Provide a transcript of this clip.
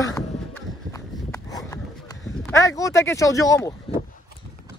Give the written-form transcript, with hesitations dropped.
Eh gros, t'inquiète, je suis endurant moi.